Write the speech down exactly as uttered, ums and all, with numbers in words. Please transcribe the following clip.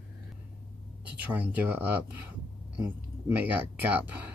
to try and do it up and make that gap.